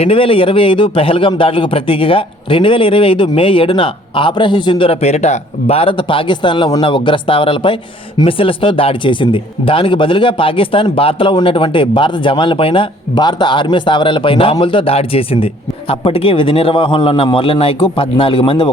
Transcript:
2025 పెహల్గాం దాడులకు ప్రతీకగా 2025 మే 7న ఆపరేషన్ సింధూర పేరిట భారత్ పాకిస్తాన్లో ఉన్న ఉగ్ర స్థావరాలపై మిసైల్స్తో దాడి చేసింది. దానికి బదులుగా పాకిస్తాన్ భారత్లో ఉన్నటువంటి భారత జవాన్లపైన, భారత ఆర్మీ స్థావరాలపైన బాంబులతో దాడి చేసింది. అప్పటికే విధి నిర్వహణలో ఉన్న మురళీ నాయక్ 14 మంది.